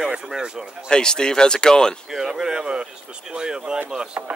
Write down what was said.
From Arizona. Hey Steve, how's it going? Good. I'm going to have a display of all my